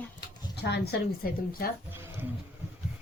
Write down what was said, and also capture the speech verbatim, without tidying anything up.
छान सर्व्हिस आहे तुमच्या.